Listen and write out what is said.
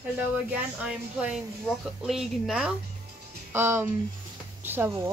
Hello again, I am playing Rocket League now. Just have a